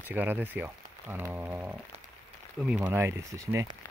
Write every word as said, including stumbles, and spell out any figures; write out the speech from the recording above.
地柄ですよ。あのー、海もないですしね。